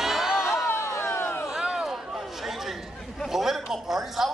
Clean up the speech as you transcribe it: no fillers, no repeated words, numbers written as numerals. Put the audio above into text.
Changing political parties. I